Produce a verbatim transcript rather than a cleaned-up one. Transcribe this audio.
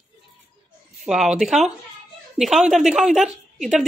वाह, दिखाओ दिखाओ इधर, दिखाओ इधर इधर।